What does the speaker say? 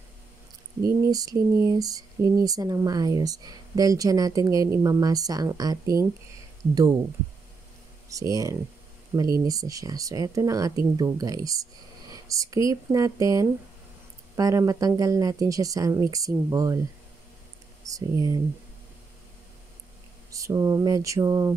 Linis, linis, linisan ng maayos. Dahil dyan natin ngayon imamasa ang ating dough. So, yan. Malinis na siya. So, eto na ang ating dough, guys. Scrape natin para matanggal natin siya sa mixing bowl. So, yan. So, medyo